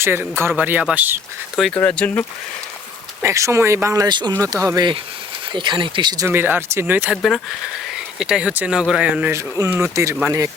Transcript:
ঘরবাড়ি আবাস তৈরি করার জন্য। এক সময় বাংলাদেশ উন্নত হবে, এখানে কৃষি জমির আর চিহ্নই থাকবে না। এটাই হচ্ছে নগরায়নের উন্নতির মানে।